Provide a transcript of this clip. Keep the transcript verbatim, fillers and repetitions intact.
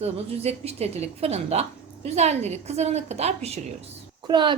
yüz yetmiş derecelik fırında üzerleri kızarana kadar pişiriyoruz. Kurabiye.